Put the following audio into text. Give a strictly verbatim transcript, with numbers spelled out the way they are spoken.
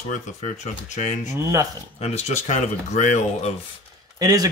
Worth a fair chunk of change. Nothing. And it's just kind of a grail of... It is a